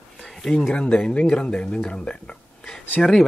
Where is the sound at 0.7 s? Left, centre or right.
Left.